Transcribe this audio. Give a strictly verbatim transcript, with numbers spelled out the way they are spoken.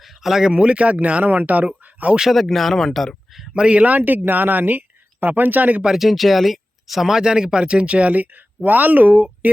అలాగే మూలికా జ్ఞానం అంటారు, ఔషధ జ్ఞానం అంటారు. మరి ఇలాంటి జ్ఞానాన్ని ప్రపంచానికి పరిచయం చేయాలి, సమాజానికి పరిచయం చేయాలి. వాళ్ళు.